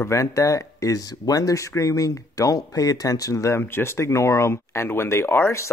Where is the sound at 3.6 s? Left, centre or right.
Left.